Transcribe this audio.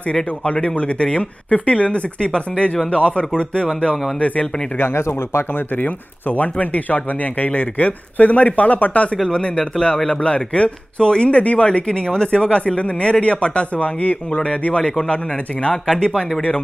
Rate already உங்களுக்கு தெரியும். 50லேருந்து 60% வந்து ஆஃபர் கொடுத்து வந்து அவங்க வந்து சேல் பண்ணிட்டு இருக்காங்க. ஸோ உங்களுக்கு பார்க்கும்போது தெரியும். ஸோ 120 ஷாட் வந்து என் கையில் இருக்கு. ஸோ இது மாதிரி பல பட்டாசுகள் வந்து இந்த இடத்துல அவைலபிளாக இருக்கு. ஸோ இந்த தீபாவளிக்கு நீங்கள் வந்து சிவகாசியிலிருந்து நேரடியாக பட்டாசு வாங்கி உங்களுடைய தீபாவளியை கொண்டாடணும்னு நினைச்சீங்கன்னா கண்டிப்பாக இந்த வீடியோ ரொம்ப